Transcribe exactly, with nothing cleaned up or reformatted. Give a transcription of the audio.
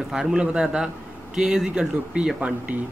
Formula बताया था K is equal to P upon T।